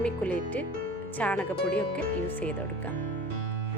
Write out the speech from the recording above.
Vermiculite, ചാണകപ്പൊടിയൊക്കെ use ചെയ്ത് കൊടുക്കാം.